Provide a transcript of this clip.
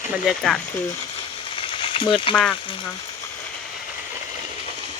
บรรยากาศคือ มืดมากนะคะ